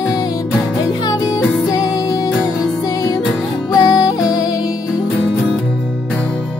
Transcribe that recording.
And have you say it in the same way.